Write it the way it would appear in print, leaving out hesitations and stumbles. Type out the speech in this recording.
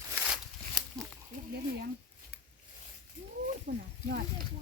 เลี้ยงเลี้ยง อู้ยคุณน่ะยอด